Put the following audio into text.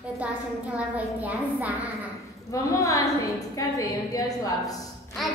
Eu tô achando que ela vai ter azar. Vamos lá, gente. Cadê? Onde é os lápis?